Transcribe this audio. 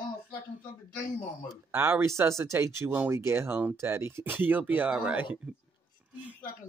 Seconds of the game almost. I'll resuscitate you when we get home, Teddy. You'll be all right. 2 seconds.